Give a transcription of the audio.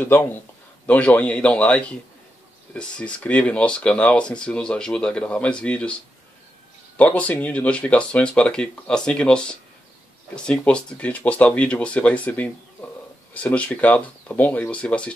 Dá um joinha aí, dá um like, se inscreva em nosso canal, assim você nos ajuda a gravar mais vídeos. Toca o sininho de notificações para que assim que a gente postar o vídeo você vai receber, vai ser notificado, tá bom? Aí você vai assistir.